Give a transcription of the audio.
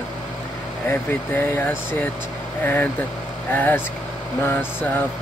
Every day I sit and ask myself.